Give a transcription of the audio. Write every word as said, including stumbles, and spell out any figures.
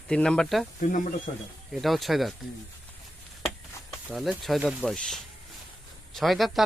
তিন নাম্বারটা? তিন নম্বরটা ছয় দাঁত। এটাও ছয় দাঁত। তাহলে ছয় দাঁত বয়স, ছয় দাঁত।